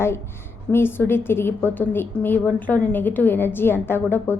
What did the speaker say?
మీ సుడి తిరిగిపోతుంది. మీ ఒంట్లోని negative energy అంతా కూడా పోతుంది.